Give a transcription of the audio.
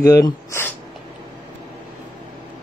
Good.